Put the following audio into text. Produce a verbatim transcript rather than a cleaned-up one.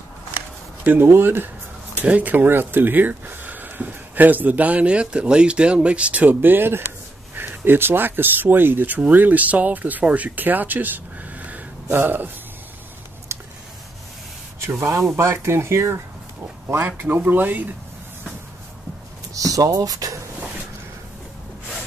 In the wood. Okay, come around through here. Has the dinette that lays down, makes it to a bed. It's like a suede. It's really soft as far as your couches. Uh, it's your vinyl backed in here, lapped and overlaid. Soft.